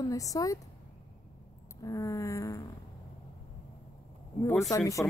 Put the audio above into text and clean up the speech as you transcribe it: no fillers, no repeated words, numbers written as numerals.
Сайт. Мы его Больше сами еще.